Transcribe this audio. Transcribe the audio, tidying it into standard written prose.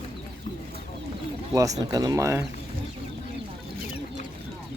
Власника немає.